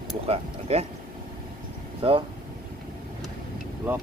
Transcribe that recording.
Buka, okey. So, lock.